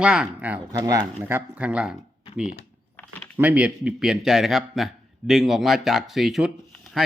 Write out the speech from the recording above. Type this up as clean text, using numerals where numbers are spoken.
ล่างอ้าวข้างล่างนะครับ ข้างล่างนี่ ไม่มีเปลี่ยนใจนะครับนะดึงออกมาจาก4ชุดให้